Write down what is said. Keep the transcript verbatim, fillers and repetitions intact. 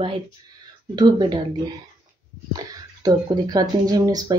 बाहर धूप में डाल दिया है। तो आपको दिखाते हैं जी हमने।